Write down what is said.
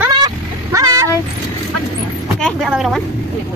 Mama! Mama! Oke, gue ambil minuman.